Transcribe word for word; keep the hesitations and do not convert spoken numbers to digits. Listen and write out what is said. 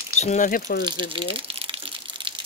Şunlar hep horoz bebeği.